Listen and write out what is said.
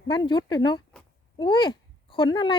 วันหยุดด้วยเนาะ อุ้ยขนอะไร